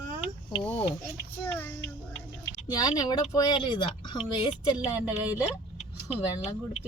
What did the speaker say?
ഓ, ഞാൻ എവിടെ പോയാലും ഇതാ വേസ്റ്റ് എല്ലാം എന്റെ കയ്യിൽ, വെള്ളം കുടിപ്പി.